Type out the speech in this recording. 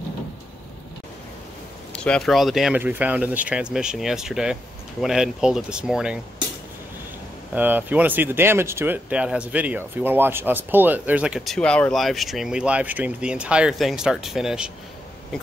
So after all the damage we found in this transmission yesterday, we went ahead and pulled it this morning. If you want to see the damage to it, Dad has a video. If you want to watch us pull it, there's like a 2-hour live stream. We live streamed the entire thing start to finish.